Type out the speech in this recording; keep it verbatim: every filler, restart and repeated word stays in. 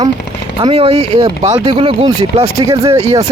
আমি ওই বালতিগুলো গুনছি, প্লাস্টিকের যে ই আছে।